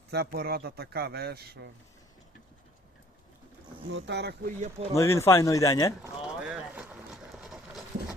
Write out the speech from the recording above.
Це порода така, веш, що. Ну та рахуй, є порода. Ну він файно йде, ні?